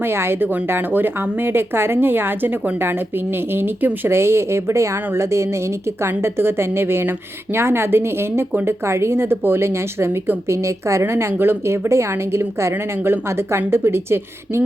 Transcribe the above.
അമ്മയായതുകൊണ്ടാണ്, ഒരു അമ്മയുടെ കരഞ്ഞ യാചന കൊണ്ടാണ്. പിന്നെ എനിക്കും ശ്രേയയെ എവിടെയാണുള്ളത് എന്ന് എനിക്ക് കണ്ടെത്തുക തന്നെ വേണം. ഞാൻ അതിന് എന്നെ കൊണ്ട് കഴിയുന്നത് പോലെ ഞാൻ ശ്രമിക്കും. പിന്നെ കരുണനങ്കിളും എവിടെയാണെങ്കിലും കരുണനങ്കിളും അത് കണ്ടുപിടിച്ച്.